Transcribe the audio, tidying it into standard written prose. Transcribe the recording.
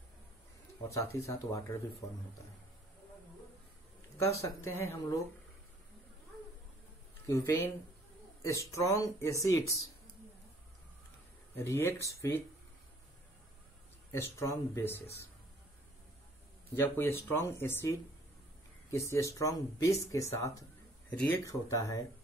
और साथ ही साथ वाटर भी फॉर्म होता है। कह सकते हैं हम लोग कि when strong acids reacts with strong bases, जब कोई स्ट्रॉन्ग एसिड किसी स्ट्रॉन्ग बेस के साथ रिएक्ट होता है।